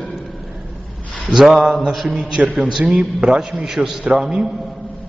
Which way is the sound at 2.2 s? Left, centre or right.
Centre.